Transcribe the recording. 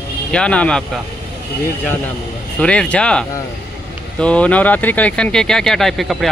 क्या नाम है आपका? सुधीर झा नाम हुआ। सुरेश झा। हाँ। तो नवरात्रि कलेक्शन के क्या क्या टाइप के कपड़े?